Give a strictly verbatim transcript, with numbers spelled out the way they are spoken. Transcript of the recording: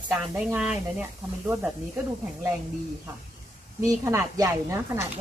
การได้ง่ายนะเนี่ยทำเป็นลวดแบบนี้ก็ดูแข็งแรงดีค่ะ มีขนาดใหญ่นะขนาด